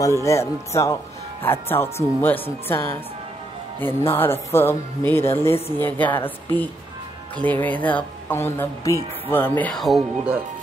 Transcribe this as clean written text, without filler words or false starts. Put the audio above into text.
Let them talk. I talk too much sometimes. In order for me to listen, you gotta speak. Clear it up on the beat for me. Hold up.